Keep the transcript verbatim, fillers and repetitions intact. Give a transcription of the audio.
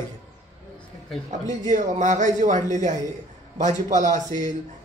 आपली जी महागाई जी वाढलेली आहे, भाजीपाला असेल.